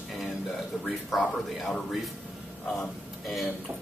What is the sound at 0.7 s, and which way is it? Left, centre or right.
Speech, centre.